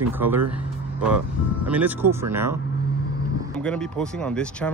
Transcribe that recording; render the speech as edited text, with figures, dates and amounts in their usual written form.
Color, but I mean, it's cool for now. I'm gonna be posting on this channel.